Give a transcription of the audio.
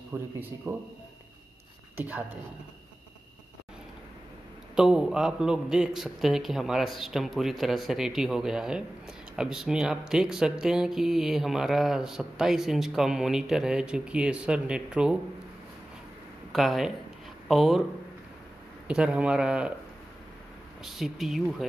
पूरी पीसी को दिखाते हैं। तो आप लोग देख सकते हैं कि हमारा सिस्टम पूरी तरह से रेडी हो गया है। अब इसमें आप देख सकते हैं कि ये हमारा 27 इंच का मॉनिटर है जो कि एसर नाइट्रो का है, और इधर हमारा CPU है।